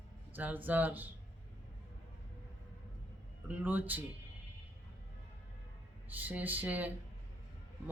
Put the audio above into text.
যার যার লুচি সে সে।